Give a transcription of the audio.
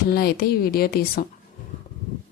అయితే ఈ వీడియో తీసాం.